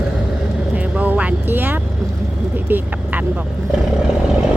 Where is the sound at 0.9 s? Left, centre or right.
Centre.